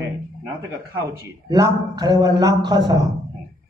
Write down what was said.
然后这个靠紧， ล็อกเขาเรียกว่าล็อกข้อศอก。